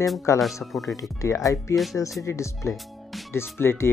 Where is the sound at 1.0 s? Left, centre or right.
Left.